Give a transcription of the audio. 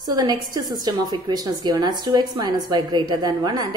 So the next system of equation is given as 2x minus y greater than 1 and